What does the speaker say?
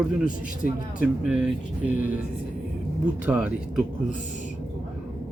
Gördünüz işte gittim bu tarih 9.